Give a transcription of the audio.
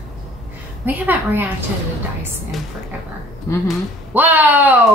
We haven't reacted to Dice in forever. Mm-hmm. Whoa!